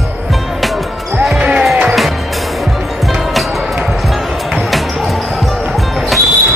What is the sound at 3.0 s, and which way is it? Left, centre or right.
Music, centre.